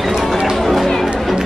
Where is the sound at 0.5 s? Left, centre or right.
Centre.